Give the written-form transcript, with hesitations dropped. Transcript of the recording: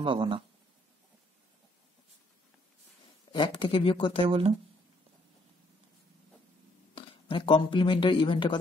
সম্ভাবনা 1 থেকে বিয়োগ করতে হয় বললাম, মানে কমপ্লিমেন্টারি ইভেন্টের কথা।